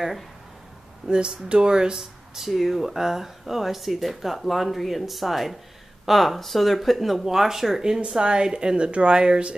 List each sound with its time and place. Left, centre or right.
1.0 s speech: centre
7.8 s a woman's voice: centre